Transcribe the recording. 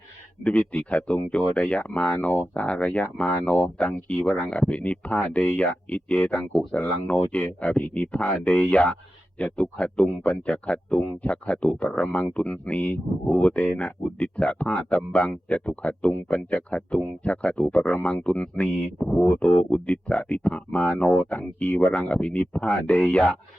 Dvittikkhattuṃ codayamāno sārayamāno taṃ cīvaraṃ abhinibbādeyya, iccetaṃ kusalaṃ, no ce abhinibbādeyya, catukkhattuṃ pañcakhattuṃ chakkhattuparamaṃ tuṇhībhūtena uddissa ṭhātabbaṃ. Catukkhattuṃ pañcakhattuṃ chakkhattuparamaṃ tuṇhībhūto uddissa tiṭṭhamāno taṃ cīvaraṃ abhinibbādeyya,